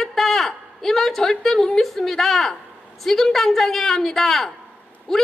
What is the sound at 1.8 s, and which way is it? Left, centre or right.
A woman's voice, centre.